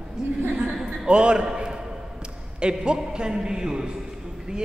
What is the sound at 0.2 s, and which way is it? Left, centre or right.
A woman's voice, centre.